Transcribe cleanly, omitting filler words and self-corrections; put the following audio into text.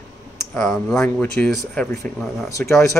languages, everything like that. So guys,